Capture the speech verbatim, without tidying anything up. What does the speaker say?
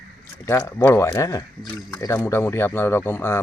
এটা বড় আয়ের, হ্যাঁ। জি জি। এটা মোটামুটি আপনার ওরকম।